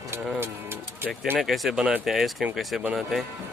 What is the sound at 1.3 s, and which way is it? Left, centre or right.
Speech, centre.